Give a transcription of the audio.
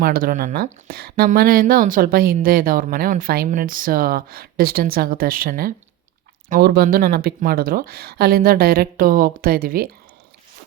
ಮಾಡಿದ್ರು ನನ್ನ. ನಮ್ಮ ಮನೆಯಿಂದ ಒಂದು ಸ್ವಲ್ಪ ಹಿಂದೆ ಇದೆ ಅವ್ರ ಮನೆ, ಒಂದು 5 ಮಿನಿಟ್ಸ್ ಡಿಸ್ಟೆನ್ಸ್ ಆಗುತ್ತೆ ಅಷ್ಟೇ. ಅವ್ರು ಬಂದು ನನ್ನ ಪಿಕ್ ಮಾಡಿದ್ರು. ಅಲ್ಲಿಂದ ಡೈರೆಕ್ಟು ಹೋಗ್ತಾಯಿದ್ದೀವಿ.